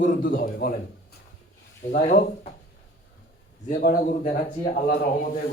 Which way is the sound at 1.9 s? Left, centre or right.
Left.